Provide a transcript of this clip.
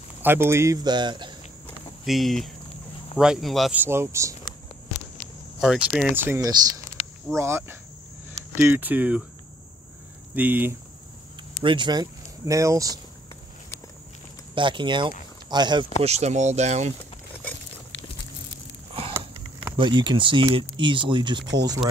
I believe that the right and left slopes are experiencing this rot due to the ridge vent nails backing out. I have pushed them all down, but you can see it easily just pulls right.